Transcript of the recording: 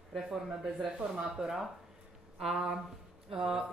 Reforma bez reformátora. A